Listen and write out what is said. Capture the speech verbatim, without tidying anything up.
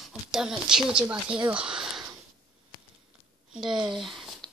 없다면 키우지 마세요. 네.